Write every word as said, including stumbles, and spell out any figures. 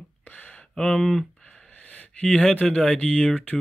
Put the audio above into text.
Um, he had an idea to